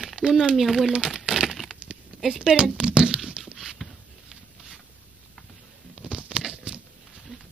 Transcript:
Uno a mi abuelo. Esperen.